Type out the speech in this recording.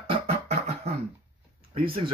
These things